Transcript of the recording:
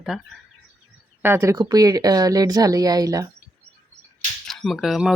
आता रात्री खूप लेट झालं यायला. मग.